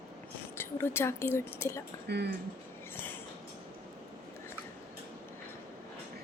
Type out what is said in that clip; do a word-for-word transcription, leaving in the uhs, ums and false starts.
ಚೂರು ಚಾಕಿ ಗಟ್ತಿಲ್ಲ. ಹ್ಞೂ.